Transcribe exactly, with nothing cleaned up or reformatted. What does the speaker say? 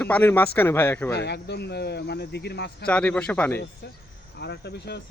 পানির মাঝখানে ভাই একেবারে। হ্যাঁ, একদম আহ, মানে দিঘির মাঝখানে চারিপাশে পানি। হচ্ছে। আর একটা বিষয় হচ্ছে।